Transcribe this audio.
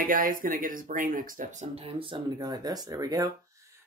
My guy's going to get his brain mixed up sometimes, so I'm going to go like this. There we go.